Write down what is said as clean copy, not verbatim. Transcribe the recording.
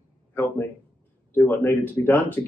Helped me do what needed to be done to